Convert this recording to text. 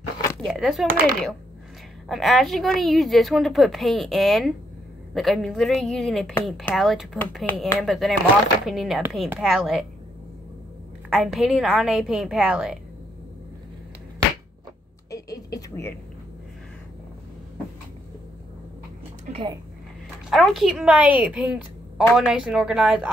Yeah, that's what I'm going to do. I'm actually going to use this one to put paint in. Like, I'm literally using a paint palette to put paint in, but then I'm also painting a paint palette. I'm painting on a paint palette. It's weird. Okay. I don't keep my paints all nice and organized.